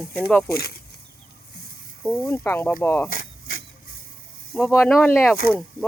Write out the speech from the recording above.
เห็นบ่พุ่น พุ่นฝั่งบอบอ บอบอนอนแล้วพุ่นบ